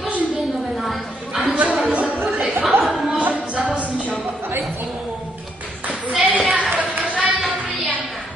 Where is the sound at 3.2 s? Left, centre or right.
Right.